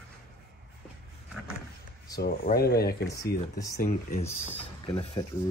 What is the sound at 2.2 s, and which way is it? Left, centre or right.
Speech, left.